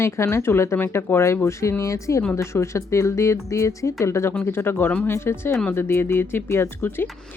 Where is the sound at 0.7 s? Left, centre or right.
Left.